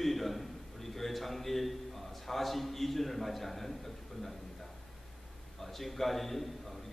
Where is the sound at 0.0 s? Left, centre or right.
Centre.